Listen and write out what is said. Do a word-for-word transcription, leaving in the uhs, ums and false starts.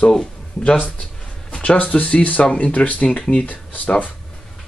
So just, just to see some interesting neat stuff.